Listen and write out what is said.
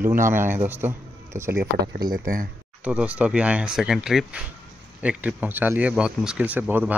Luna में आए हैं दोस्तों, तो चलिए फटाफट लेते हैं। तो दोस्तों अभी आए हैं सेकंड ट्रिप, एक ट्रिप पहुंचा लिए बहुत मुश्किल से, बहुत।